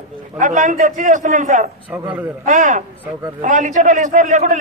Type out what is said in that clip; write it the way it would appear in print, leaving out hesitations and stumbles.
అట్లా అని తెచ్చి చేస్తున్నాం సార్. వాళ్ళు ఇచ్చేటోళ్ళు ఇస్తారు, లేకుంటే.